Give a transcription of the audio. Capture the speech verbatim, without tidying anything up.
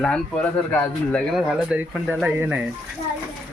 लहान पोरासारखं, अजून लग्न झालं तरी पण त्याला हे नाही.